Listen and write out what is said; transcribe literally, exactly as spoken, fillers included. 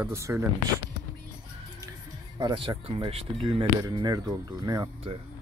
Da söylenmiş. Araç hakkında işte düğmelerin nerede olduğu, ne yaptığı.